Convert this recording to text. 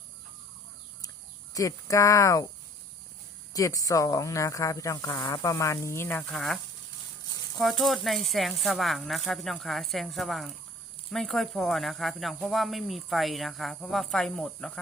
79 72นะคะ พี่น้องขาประมาณนี้นะคะ ขอโทษในแสงสว่างนะคะ พี่น้องขาแสงสว่าง ไม่ค่อยพอนะคะ พี่น้องเพราะว่าไม่มีไฟนะคะ เพราะว่าไฟหมดนะคะ